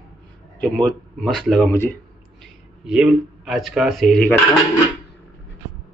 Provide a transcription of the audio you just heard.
जो बहुत मस्त लगा मुझे। ये आज का सहरी का था।